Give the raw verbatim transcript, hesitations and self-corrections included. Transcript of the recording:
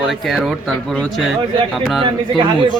পরে ক্যারট, তারপর হচ্ছে আপনার তরমুজ।